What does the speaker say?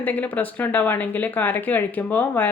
എന്തെങ്കിലും പ്രശ്നം ഉണ്ടാവുകയാണെങ്കിൽ കാരക്ക കഴിക്കുമ്പോൾ.